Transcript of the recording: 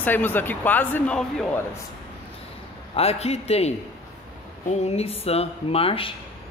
Saímos daqui quase 9 horas. Aqui tem um Nissan March.